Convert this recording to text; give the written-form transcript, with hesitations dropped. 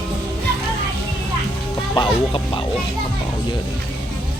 กระเป๋ากระเป๋ากระเป๋าเยอะเลย